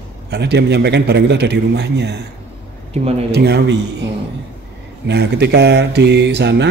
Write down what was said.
Karena dia menyampaikan barang itu ada di rumahnya. Di mana itu? Di Ngawi. Nah, ketika di sana